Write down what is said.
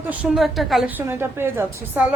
কত সুন্দর একটা কালেকশন এটা পেয়ে যাচ্ছে।